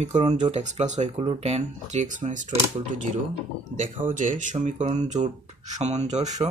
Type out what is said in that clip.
সমীকরণ জোট x plus y equal to 10, 3x minus 2 equal to 0। দেখাও যে সমীকরণ জোট সামঞ্জস্য।